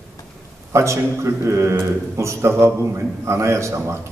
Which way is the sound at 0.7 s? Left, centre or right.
Right.